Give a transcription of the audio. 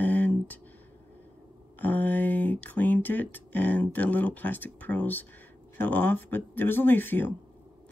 And I cleaned it and the little plastic pearls fell off, but there was only a few.